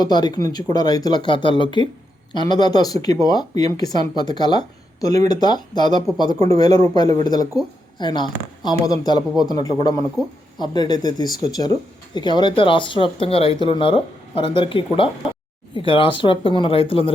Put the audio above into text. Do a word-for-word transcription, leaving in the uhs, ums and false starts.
తారీఖు నుంచి కూడా రైతుల ఖాతాల్లోకి అన్నదాత సుఖీభవ, పిఎం కిసాన్ పథకాల తొలి విడత దాదాపు పదకొండు వేల రూపాయల విడుదలకు ఆయన ఆమోదం తెలపబోతున్నట్లు కూడా మనకు అప్డేట్ అయితే తీసుకొచ్చారు. ఇక ఎవరైతే రాష్ట్ర వ్యాప్తంగా రైతులు ఉన్నారో వారందరికీ కూడా, ఇక రాష్ట్ర వ్యాప్తంగా ఉన్న రైతులందరికీ.